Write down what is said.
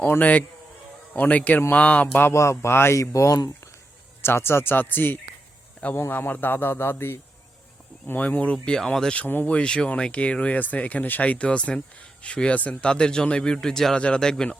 অনেকের মা বাবা ভাই বোন চাচা চাচি এবং আমার দাদা দাদি ময়মুরব্বী আমাদের সমবয়সী অনেকে রয়েছে এখানে শায়িত আছেন, শুয়ে আছেন। তাদের জন্য এই ভিডিওটি যারা যারা দেখবেন।